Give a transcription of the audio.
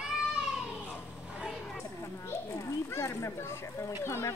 To come out, yeah. We've got a membership and we come every.